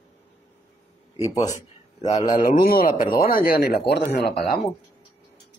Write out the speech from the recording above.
Y pues la luz no la perdonan, llegan y la cortan si no la pagamos.